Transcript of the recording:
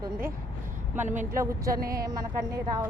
ఉంటుంది. మనం ఇంట్లో కూర్చొని మనకన్నీ రావాలి.